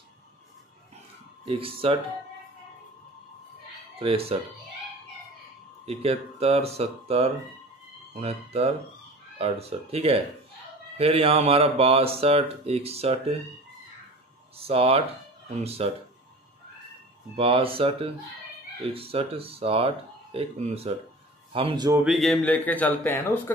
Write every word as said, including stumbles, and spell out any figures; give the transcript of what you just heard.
इकसठ, तिरसठ, इकहत्तर, सत्तर, उनहत्तर, अड़सठ, ठीक है। फिर यहाँ हमारा बासठ, इकसठ, साठ, उनसठ, बासठ, इकसठ, साठ, एक उनसठ। हम जो भी गेम लेके चलते हैं ना उसका।